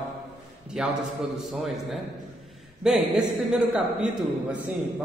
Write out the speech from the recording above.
De altas produções, né? Bem, nesse primeiro capítulo, assim,